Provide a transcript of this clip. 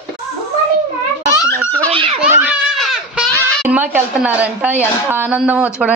చూడండి చూడండి, సినిమాకి వెళ్తున్నారంట, ఎంత ఆనందమో చూడండి.